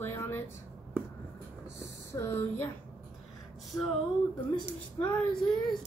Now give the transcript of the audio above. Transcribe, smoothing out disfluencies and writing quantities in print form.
On it. So yeah. So the mystery surprise is.